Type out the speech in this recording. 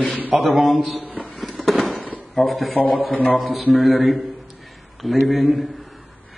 The other ones of the Phalacronotus muelleri living.